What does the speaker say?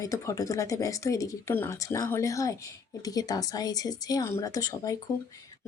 তো ফটো তোলাতে ব্যস্ত, এদিকে একটু নাচ না হলে হয়। এদিকে তাসা এসেছে, আমরা তো সবাই খুব।